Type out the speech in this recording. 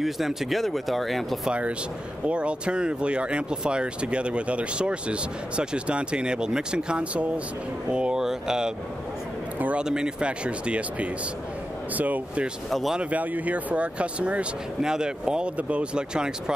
Use them together with our amplifiers, or alternatively our amplifiers together with other sources, such as Dante-enabled mixing consoles or other manufacturers' DSPs. So there's a lot of value here for our customers now that all of the Bose Electronics